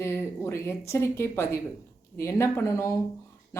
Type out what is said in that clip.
இது ஒரு எச்சரிக்கை பதிவு. இது என்ன பண்ணணும்?